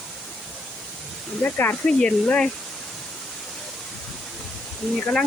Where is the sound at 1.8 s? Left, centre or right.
Centre.